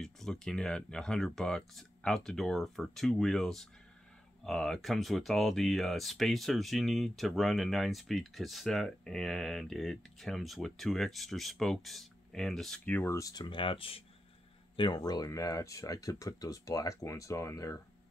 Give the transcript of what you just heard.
Looking at $100 out the door for two wheels. Comes with all the spacers you need to run a 9-speed cassette, and it comes with two extra spokes and the skewers to match. They don't really match. I could put those black ones on there.